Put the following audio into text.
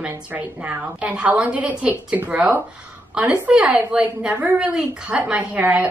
Right now. And how long did it take to grow? Honestly, I've like never really cut my hair. I